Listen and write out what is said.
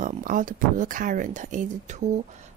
Output current is 2.